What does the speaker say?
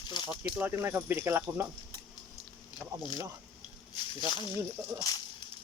ขอเก๊กรอจังหน่อยครับ เป็นเอกลักษณ์ผมเนาะ ครับ เอาหม่องนี้เนาะ นี่ครับ ข้างนี้นี่ เออ